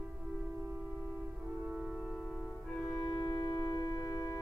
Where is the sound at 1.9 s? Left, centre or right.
Centre.